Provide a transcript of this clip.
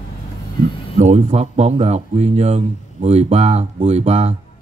Đội phát bóng Đại học Quy Nhơn 13-13.